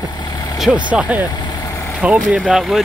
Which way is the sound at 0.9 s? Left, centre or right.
Centre.